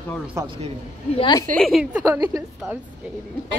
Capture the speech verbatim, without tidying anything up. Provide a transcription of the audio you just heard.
Told her to stop skating. Yeah, he told me to stop skating.